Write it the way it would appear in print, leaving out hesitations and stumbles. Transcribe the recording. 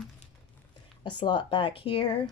A slot back here.